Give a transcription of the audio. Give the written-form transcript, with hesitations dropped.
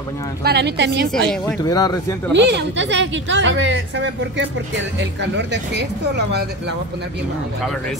Para mí también. Sí, se ve bueno. Si estuviera reciente la pasta, Mire, usted se quitó. ¿Sabe por qué? Porque el calor de esto la va a poner bien agua. Sabe rico.